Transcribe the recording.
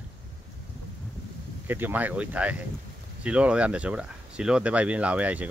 Qué tío más egoísta es, ¿eh? Si luego lo dejan de sobra. Si luego te va y viene la oveja y se